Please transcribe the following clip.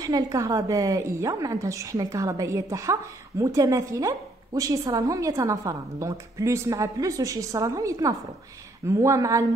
الكهربائية، معناتها الشحنة الكهربائية تاعها متماثلان، واش يصرى لهم؟ يتنافران. Donc plus مع plus واش يصرى لهم؟ يتنافروا. Moins مع.